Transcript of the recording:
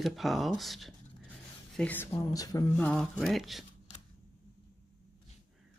The past. This one's from Margaret.